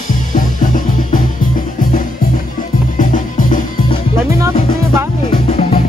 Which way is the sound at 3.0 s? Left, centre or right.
Left.